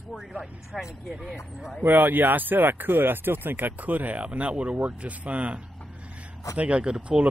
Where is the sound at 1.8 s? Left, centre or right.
Right.